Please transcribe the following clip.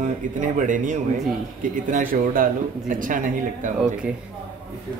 इतने बड़े नहीं हुए कि इतना शोर डालो, अच्छा नहीं लगता मुझे। ओके।